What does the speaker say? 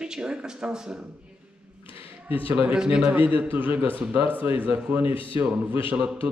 И человек остался. И человек ненавидит уже государство и закон, и все. Он вышел оттуда.